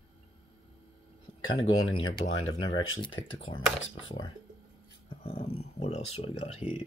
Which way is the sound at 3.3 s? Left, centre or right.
Left.